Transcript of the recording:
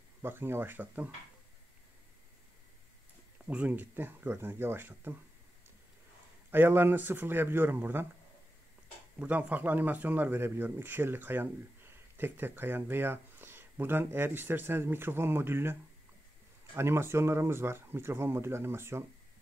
Bakın, yavaşlattım. Uzun gitti. Gördüğünüz gibi yavaşlattım. Ayarlarını sıfırlayabiliyorum buradan. Buradan farklı animasyonlar verebiliyorum. İkişerli kayan, tek tek kayan veya buradan eğer isterseniz mikrofon modüllü animasyonlarımız var. Mikrofon modülü animasyon.